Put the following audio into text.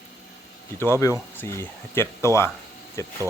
กี่ตัวบิวสี่เจ็ดตัวเจ็ดตัว